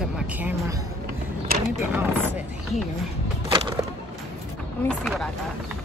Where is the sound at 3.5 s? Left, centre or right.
Centre.